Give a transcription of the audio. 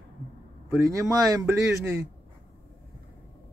Принимаем ближний.